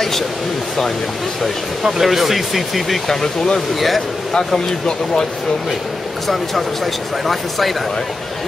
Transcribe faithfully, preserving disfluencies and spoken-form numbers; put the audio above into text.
You sign in the station. There are C C T V cameras all over the Yeah. place. How come you've got the right to film me? Because I'm in charge of the station today, and I can say that. Right.